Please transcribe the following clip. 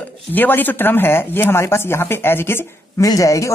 ये वाली जो टर्म है ये हमारे पास यहाँ पे as it is मिल जाएगी।